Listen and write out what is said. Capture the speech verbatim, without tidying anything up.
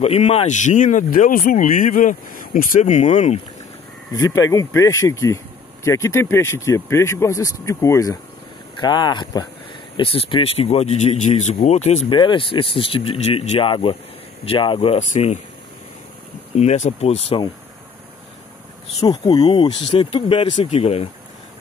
Imagina, Deus o livre, um ser humano vir pegar um peixe aqui. Que aqui tem peixe aqui, peixe gosta desse tipo de coisa. Carpa, esses peixes que gostam de, de, de esgoto, eles bebem esse, esse tipo de, de, de água, de água assim, nessa posição. Surcuiu, esses tem tudo bebe isso aqui, galera.